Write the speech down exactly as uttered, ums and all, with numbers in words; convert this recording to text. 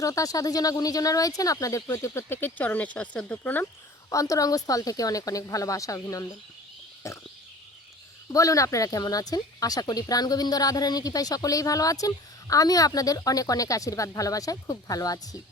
শ্রোতা, সাধুজনা, গুণীজনা রয়েছেন, আপনাদের প্রতি প্রত্যেকের চরণে সশ্রদ্ধ প্রণাম, অন্তরঙ্গস্থল থেকে অনেক অনেক ভালোবাসা, অভিনন্দন। বলুন, আপনারা কেমন আছেন? আশা করি প্রাণগোবিন্দ রাধারানীর কৃপায় সকলেই ভালো আছেন। আমিও আপনাদের অনেক অনেক আশীর্বাদ, ভালোবাসায় খুব ভালো আছি।